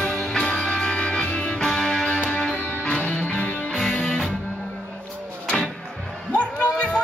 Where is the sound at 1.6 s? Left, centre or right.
Centre.